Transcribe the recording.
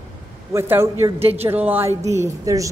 Without your digital ID. There's